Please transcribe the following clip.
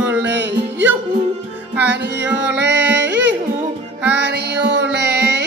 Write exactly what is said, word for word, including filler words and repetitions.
Ole, yuhu, honey ole, yuhu, honey ole.